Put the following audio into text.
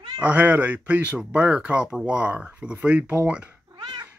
I had a piece of bare copper wire for the feed point.